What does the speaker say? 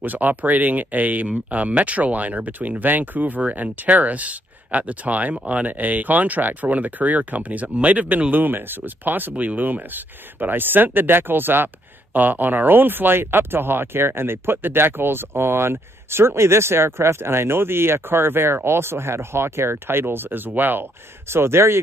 Was operating a Metroliner between Vancouver and Terrace at the time on a contract for one of the courier companies. It might have been Loomis. It was possibly Loomis. But I sent the decals up on our own flight up to Hawkair, and they put the decals on certainly this aircraft, and I know the Carvair also had Hawkair titles as well. So there you